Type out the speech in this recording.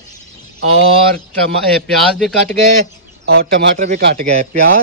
और प्याज भी कट गए और टमाटर भी कट गए। प्याज।